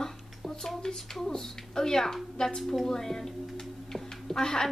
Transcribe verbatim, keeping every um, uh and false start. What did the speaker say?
What's all these pools? Oh yeah, that's pool land. I have.